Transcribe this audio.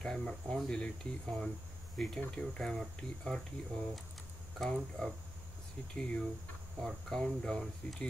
Timer on delay T on, retentive timer TRTO, count up CTU और count down CTU।